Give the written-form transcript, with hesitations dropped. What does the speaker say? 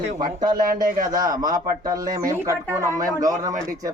పట్టా ల్యాండే కదా, మా పట్టాలనే మేము కట్టుకున్నాం. మేము గవర్నమెంట్ ఇచ్చే.